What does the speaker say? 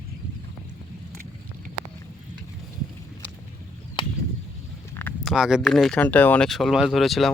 আগের দিন এইখানটায় অনেক শোল মাছ ধরেছিলাম।